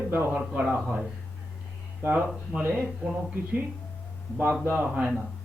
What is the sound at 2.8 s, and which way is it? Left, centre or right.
Speech, right.